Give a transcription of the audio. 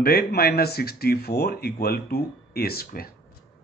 100 minus 64 equal to a square.